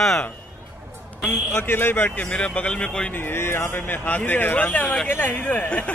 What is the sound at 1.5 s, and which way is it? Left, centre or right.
Speech, left.